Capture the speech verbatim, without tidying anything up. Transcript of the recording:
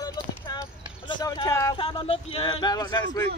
I love you, Cal. I love you, Cal. Cal, I love you. Yeah, better luck next week.